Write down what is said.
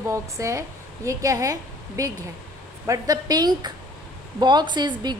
Box है ये क्या है? बिग है। But the pink box is big.